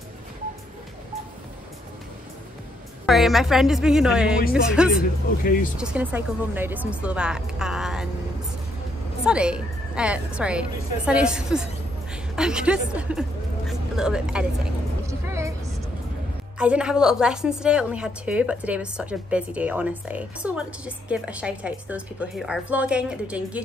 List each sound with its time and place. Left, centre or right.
3.1 s a woman's voice: centre
5.4 s speech: left
5.8 s a woman's voice: centre
9.2 s a woman's voice: centre
13.7 s vehicle: centre
16.5 s a woman's voice: centre